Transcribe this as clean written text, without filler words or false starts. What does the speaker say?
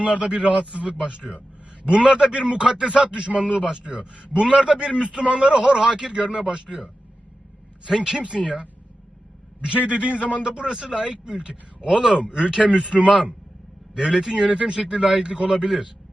Bunlarda bir rahatsızlık başlıyor. Bunlarda bir mukaddesat düşmanlığı başlıyor. Bunlarda bir Müslümanları hor hakir görme başlıyor. Sen kimsin ya? Bir şey dediğin zaman da burası laik bir ülke. Oğlum, ülke Müslüman. Devletin yönetim şekli laiklik olabilir.